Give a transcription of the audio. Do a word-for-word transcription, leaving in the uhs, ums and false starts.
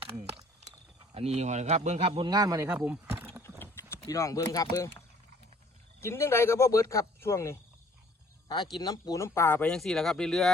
อืม อันนี้ก่อนครับเบิ้งครับผลงานมาเลยครับผม พี่น้องเบิ้งครับเบิ้ง กินจังใดก็บ่เบิดครับช่วงนี้ หากินน้ำปูน้ำปลาไปยังซี่แหละครับเรื่อยๆ